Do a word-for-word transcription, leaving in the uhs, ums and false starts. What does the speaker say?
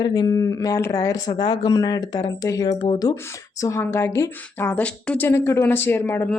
ನಿಮ್ಮ ಮ್ಯಾಲೆ ರಾಯರು ಸದಾ ಗಮನ ಇಡ್ತಾರಂತ ಹೇಳ್ಬೋದು. ಸೊ ಹಾಗಾಗಿ ಆದಷ್ಟು ಜನಕ್ಕೆ ವಿಡಿಯೋನ ಶೇರ್ ಮಾಡೋಣ.